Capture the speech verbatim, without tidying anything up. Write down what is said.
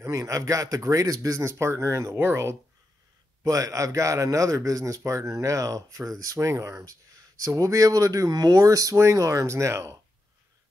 I mean, I've got the greatest business partner in the world, but I've got another business partner now for the swing arms. So we'll be able to do more swing arms now.